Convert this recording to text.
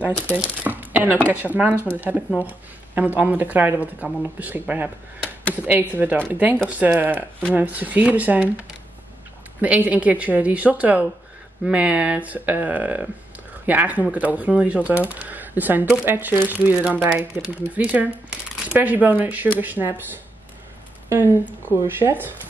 Uitspreekt. En ook ketjap manis, maar dat heb ik nog. En wat andere kruiden wat ik allemaal nog beschikbaar heb. Dus dat eten we dan. Ik denk als we met z'n vieren zijn. We eten een keertje risotto met, ja, eigenlijk noem ik het al groene risotto. Dat zijn doperwtjes, doe je er dan bij. Die heb ik nog in de vriezer. Sperziebonen, sugar snaps. Een courgette.